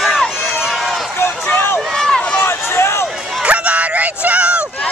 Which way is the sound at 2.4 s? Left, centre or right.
Left.